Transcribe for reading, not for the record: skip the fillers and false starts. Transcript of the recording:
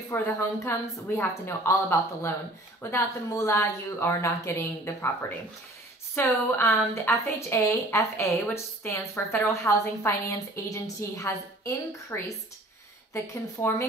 Before the home comes, we have to know all about the loan. Without the moolah, you are not getting the property. So the FHFA, which stands for Federal Housing Finance Agency, has increased the conforming